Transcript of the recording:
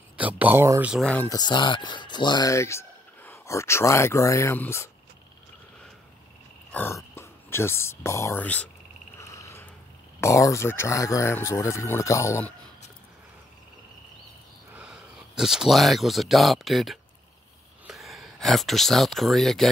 The bars around the side flags are trigrams or just bars. Bars or trigrams, whatever you want to call them. This flag was adopted after South Korea gave